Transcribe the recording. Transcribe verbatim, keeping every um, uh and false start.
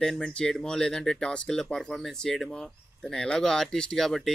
Entertainment చేయడమో లేదంటే టాస్క్లో పర్ఫార్మెన్స్ చేయడమో, తను ఎలాగో ఆర్టిస్ట్ కాబట్టి.